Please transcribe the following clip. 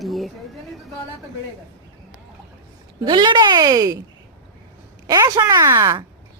দিয়ে। গুল্লু রে, এ সোনা।